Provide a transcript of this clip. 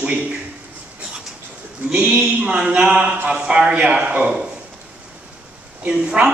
Week. Mi Mana Afar Yaakov. In